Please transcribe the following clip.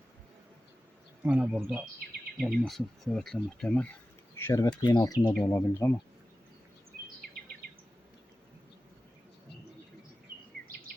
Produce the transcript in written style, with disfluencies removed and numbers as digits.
Ana burada olması kuvvetle muhtemel. Şerbetliğin altında da olabilir ama.